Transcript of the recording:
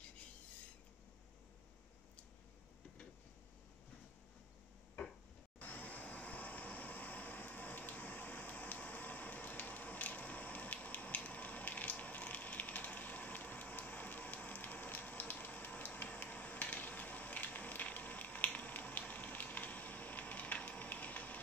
(no speech)